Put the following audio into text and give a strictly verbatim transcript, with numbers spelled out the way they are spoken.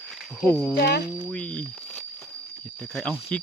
โอ้โห เห็ดตะไคร้เอ้าขี้